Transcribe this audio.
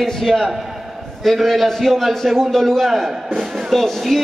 En relación al segundo lugar, 200.